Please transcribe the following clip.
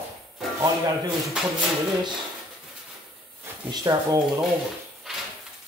All you got to do is you put it into this, you start rolling it over.